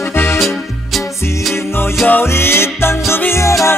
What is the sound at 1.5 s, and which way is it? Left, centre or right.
Music, left.